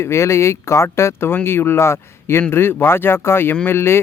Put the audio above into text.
வேலையை காட்ட துவங்கியுள்ளார் என்று பாஜக எம்எல்ஏ.